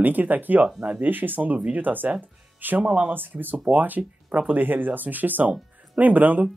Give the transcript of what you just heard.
O link está aqui, ó, na descrição do vídeo, tá certo? Chama lá a nossa equipe de suporte para poder realizar a sua inscrição. Lembrando